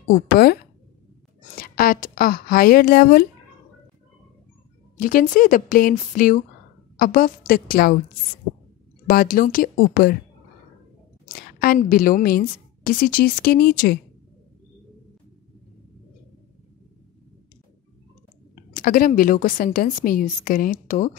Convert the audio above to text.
ऊपर, at a higher level. You can say the plane flew above the clouds, बादलों के ऊपर। And below means किसी चीज़ के नीचे। अगर हम बिलो को सेंटेंस में यूज़ करें तो।